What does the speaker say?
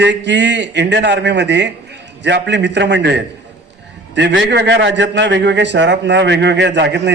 की इंडियन आर्मीमध्ये जे आपले मित्रमंडळी आहेत, ते वेगवेगळ्या राज्यातनं, वेगवेगळ्या शहरातनं, वेगवेगळ्या जागेतनं.